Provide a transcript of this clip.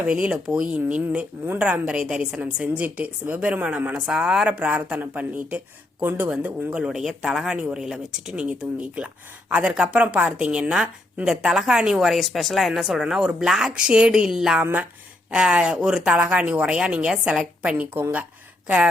வெளியில் போய் நின்று மூன்றாம் பிறை தரிசனம் செஞ்சுட்டு சிவபெருமானை மனசார பிரார்த்தனை பண்ணிட்டு கொண்டு வந்து உங்களுடைய தலகாணி உரையில் வச்சுட்டு நீங்கள் தூங்கிக்கலாம். அதற்கப்புறம் பார்த்தீங்கன்னா இந்த தலகாணி உரையை ஸ்பெஷலாக என்ன சொல்கிறேன்னா, ஒரு பிளாக் ஷேடு இல்லாமல் ஒரு தலகாணி உரையாக நீங்கள் செலக்ட் பண்ணிக்கோங்க.